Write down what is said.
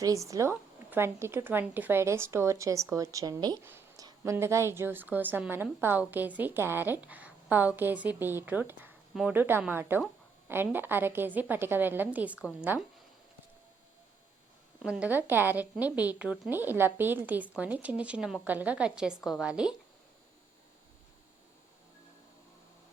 ఫ్రిడ్జ్లో 20 to 25 days store చేసుకోవచ్చండి. ముందుగా ఈ జ్యూస్ కోసం మనం పావు కేజీ క్యారెట్, పావు KG beetroot, 3 tomato and అర కేజీ పటిక బెల్లం తీసుకుందాం. ముందుగా క్యారెట్ని, బీట్రూట్ని ఇలా పీల్ తీసుకొని చిన్న చిన్న ముక్కలుగా కట్ చేసుకోవాలి.